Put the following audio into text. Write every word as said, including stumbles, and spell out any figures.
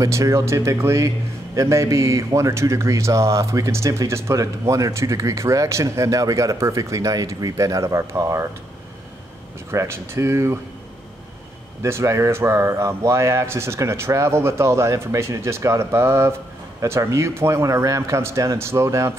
Material typically, it may be one or two degrees off. We can simply just put a one or two degree correction, and now we got a perfectly ninety degree bend out of our part. There's a correction two. This right here is where our um, y-axis is gonna travel with all that information it just got above. That's our mute point when our ram comes down and slow down.